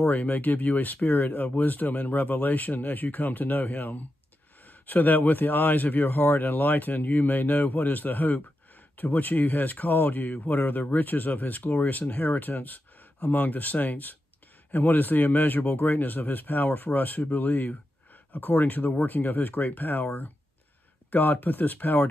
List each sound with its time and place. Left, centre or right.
0.1 s speech: left
21.1 s speech: left